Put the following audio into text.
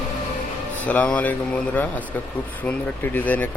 আসসালামু আলাইকুম বন্ধুরা, আজকে খুব সুন্দর একটি ডিজাইনের।